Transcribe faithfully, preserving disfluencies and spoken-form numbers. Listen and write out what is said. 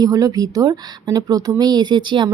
হলো ভিতর, মানে প্রথমেই এসেছি আমরা।